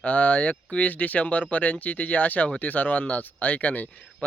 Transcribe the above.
21 डिसेंबरपर्यंतची तिची आशा होती सर्वांनाच, आहे का नाही? पण.